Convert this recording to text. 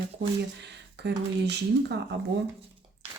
Якої керує жінка або